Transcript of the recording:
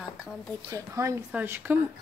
Arkandaki. Hangisi aşkım?